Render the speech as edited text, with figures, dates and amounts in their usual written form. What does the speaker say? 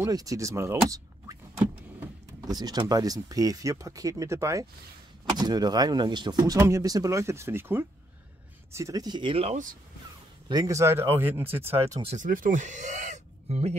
Ich ziehe das mal raus. Das ist dann bei diesem P4-Paket mit dabei. Ich ziehe es wieder rein und dann ist der Fußraum hier ein bisschen beleuchtet. Das finde ich cool. Sieht richtig edel aus. Linke Seite auch hinten Sitzheizung, Sitzlüftung.